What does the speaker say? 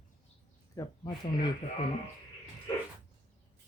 ครับมาตรงนี้ก็เป็น